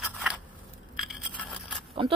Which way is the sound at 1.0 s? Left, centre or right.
Centre.